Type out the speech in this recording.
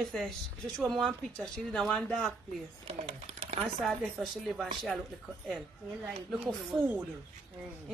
Seh she show mi one picture, she did inna one dark place. Yeah. And seh a deh so she live and she a look likkle help. Likkle food.